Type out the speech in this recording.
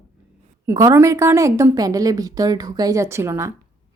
গরমের কারণে একদম প্যান্ডেলের ভিতরে ঢুকাই যাচ্ছিল না।